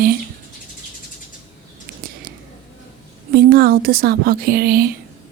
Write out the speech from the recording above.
မင်းငါ့ကိုသစ္စာဖောက်ခဲ့တယ်။